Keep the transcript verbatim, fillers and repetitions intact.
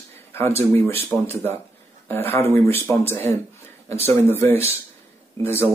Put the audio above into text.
How do we respond to that? Uh, how do we respond to him? And so in the verse, there's a